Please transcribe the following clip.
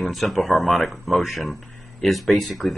In simple harmonic motion is basically the